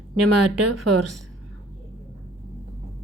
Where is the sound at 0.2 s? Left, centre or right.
Right.